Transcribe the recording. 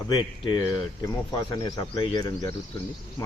అబేట్ టెమోఫాస్ అనే సప్లై చేయడం జరుగుతుంది.